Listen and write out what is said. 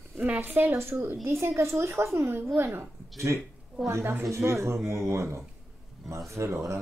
Marcelo, dicen que su hijo es muy bueno. Sí, dicen jugando a fútbol. que su hijo es muy bueno. Marcelo, gran.